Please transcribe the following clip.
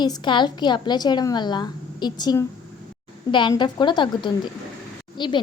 ఈ స్కాల్ప్కి అప్లై చేయడం వల్ల ఇచ్చింగ్, డాండ్రఫ్ కూడా తగ్గుతుంది. ఈ.